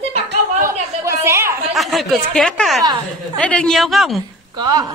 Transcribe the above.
Của xe. À, của xe. Thế được nhiều không? Có.